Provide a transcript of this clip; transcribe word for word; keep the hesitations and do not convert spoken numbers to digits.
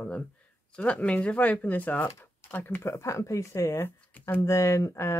On them. So that means if I open this up, I can put a pattern piece here and then um,